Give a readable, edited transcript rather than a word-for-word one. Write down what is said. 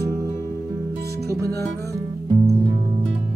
Yesus kebenaranku.